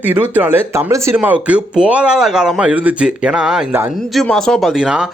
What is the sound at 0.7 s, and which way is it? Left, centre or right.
Speech, right.